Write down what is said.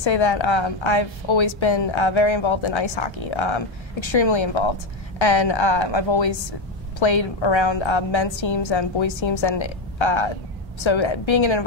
Say that I've always been very involved in ice hockey, extremely involved, and I've always played around men's teams and boys teams, and so being in an